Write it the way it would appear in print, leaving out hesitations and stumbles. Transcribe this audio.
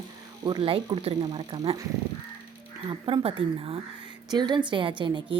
ஒரு லைக் கொடுத்துருங்க மறக்காமல். அப்புறம் பார்த்திங்கன்னா சில்ட்ரன்ஸ் டே ஆச்சு இன்றைக்கி.